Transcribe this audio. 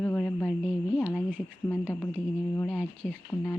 ఇవి కూడా బర్త్డేవి, అలాగే 6th month అప్పుడు దిగినవి కూడా యాడ్ చేసుకున్నాను.